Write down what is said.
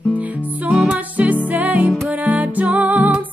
So much to say, but I don't.